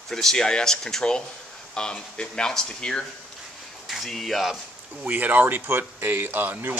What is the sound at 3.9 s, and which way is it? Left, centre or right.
Speech, centre.